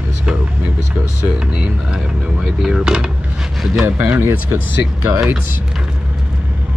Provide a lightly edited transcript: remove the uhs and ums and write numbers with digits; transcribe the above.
Maybe it's got a certain name that I have no idea about. But yeah, apparently it's got sick guides.